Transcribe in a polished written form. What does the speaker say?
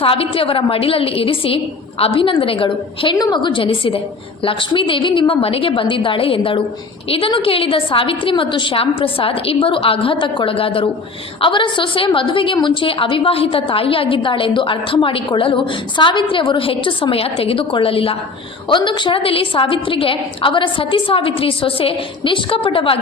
ಸಾವಿತ್ರಿ ಅವರ ಮಡಿಲಲ್ಲಿ ಇರಿಸಿ, "ಅಭಿನಂದನೆಗಳು, ಹೆಣ್ಣು ಮಗು ಜನಿಸಿದೆ, ಲಕ್ಷ್ಮೀದೇವಿ ನಿಮ್ಮ ಮನೆಗೆ ಬಂದಿದ್ದಾಳೆ" ಎಂದಳು. ಇದನ್ನು ಕೇಳಿದ ಸಾವಿತ್ರಿ ಮತ್ತು ಶ್ಯಾಮ್ ಪ್ರಸಾದ್ ಇಬ್ಬರು ಆಘಾತಕ್ಕೊಳಗಾದರು. ಅವರ ಸೊಸೆ ಮದುವೆಗೆ ಮುಂಚೆ ಅವಿವಾಹಿತ ತಾಯಿಯಾಗಿದ್ದಾಳೆಂದು ಅರ್ಥ ಮಾಡಿಕೊಳ್ಳಲು ಸಾವಿತ್ರಿ ಅವರು ಹೆಚ್ಚು ಸಮಯ ತೆಗೆದುಕೊಳ್ಳಲಿಲ್ಲ. ಒಂದು ಕ್ಷಣದಲ್ಲಿ ಸಾವಿತ್ರಿಗೆ ಅವರ ಸತಿ ಸಾವಿತ್ರಿ ಸೊಸೆ ನಿಷ್ಕಪಟವಾಗಿ.